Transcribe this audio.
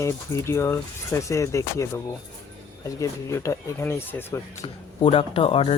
Video শেষে দেখিয়ে দেবো। আজকে ভিডিওটা এখানেই শেষ করছি। প্রোডাক্টটা অর্ডার।